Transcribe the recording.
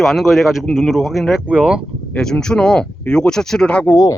많은 거에 대해 가지고 눈으로 확인을 했고요. 예, 지금 추노 요거 채취를 하고.